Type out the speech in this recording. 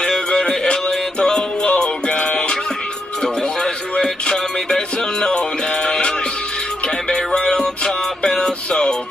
Still go to LA and throw a game. The ones who had tried me, they some no names. Came back right on top and I'm so.